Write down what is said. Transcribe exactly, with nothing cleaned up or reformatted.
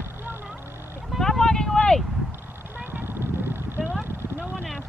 Stop walking away! Philip, no one asked.